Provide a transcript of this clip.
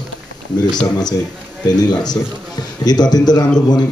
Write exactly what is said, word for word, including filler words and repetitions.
मेरो हिसाबमा चाहिँ त्यही नै लाग्छ। गीत अत्यन्त राम्रो बनेको।